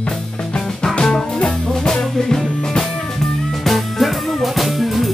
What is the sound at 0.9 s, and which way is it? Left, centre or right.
Music, left.